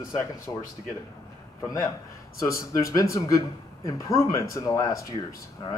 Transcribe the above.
The second source to get it from them. So there's been some good improvements in the last years. All right.